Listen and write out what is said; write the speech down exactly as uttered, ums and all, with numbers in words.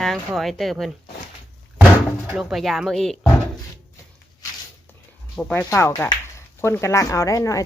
ทางพอไอเตอร์เพิ่น ลงไปยามเมื่ออีก บ่ไปเฝ้ากะ คนก็ลักเอาได้เนาะไอ